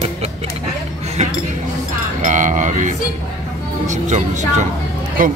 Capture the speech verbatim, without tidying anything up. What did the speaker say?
야, 우리 십 점, 십 점. 그럼.